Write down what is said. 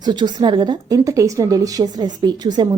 So చూస్తున్నారు కదా, ఎంత taste and delicious recipe. చూసే ముందు